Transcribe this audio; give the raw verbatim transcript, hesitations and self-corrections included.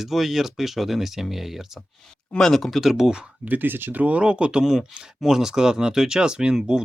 два гігагерца, пише один і сім гігагерца. У мене комп'ютер був дві тисячі другого року, тому, можна сказати, на той час він був.